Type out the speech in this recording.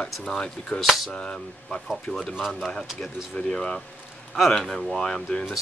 Tonight because by popular demand I had to get this video out. I don't know why I'm doing this.